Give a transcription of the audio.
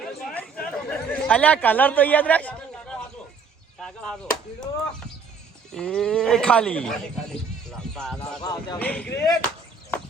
અલ્યા, કલર તો યાદ રાખ. એ ખાલી.